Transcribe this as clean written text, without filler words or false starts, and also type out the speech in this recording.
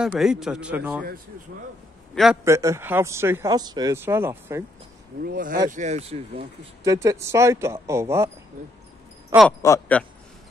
Either tonight. Housey as well. Yeah, bit of housey housey as well, I think. What housey houses, Marcus? Did it say that or what? Yeah. Oh, right, yeah.